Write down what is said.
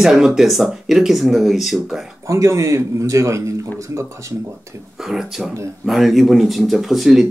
잘못됐어? 이렇게 생각하기 쉬울까요? 환경에 문제가 있는 걸로 생각하시는 것 같아요. 그렇죠. 네. 만일 이분이 진짜